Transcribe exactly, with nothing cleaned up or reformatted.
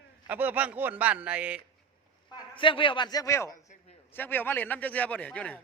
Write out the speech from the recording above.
อำเภอพังโคนบ้านไอ้ เสียงเพียวบ้านเสียงเพียว เสียงเพียวมาเล่นน้ำจักเทือบ่เนี่ยอยู่เนี่ย